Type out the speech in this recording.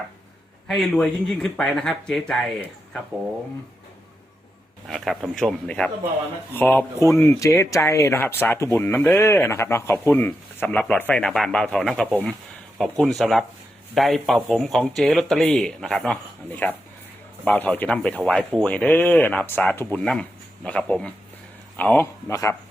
ให้รวยยิ่งยิ่งขึ้นไปนะครับ เจ๊ใจครับผม นะครับท่านผู้ชมนี่ครับ ขอบคุณเจ๊ใจนะครับ สาธุบุญน้ำเด้อนะครับเนาะขอบคุณสำหรับหลอดไฟหน้าบ้านบ่าวเถาน้ำครับผม ขอบคุณสำหรับไดร์เป่าผมของเจ๊ลอตเตอรี่นะครับเนาะอันนี้ครับ บ่าวเถาจะนำไปถวายปู่ให้เด้อนะครับ สาธุบุญน้ำนะครับผม เอานะครับ